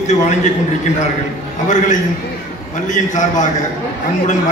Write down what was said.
வழங்கிக் கொண்டிருக்கின்றார்கள். அவர்களையும் பள்ளியின் சார்பாக அன்புடன்.